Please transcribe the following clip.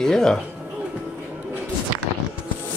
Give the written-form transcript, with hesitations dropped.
Yeah.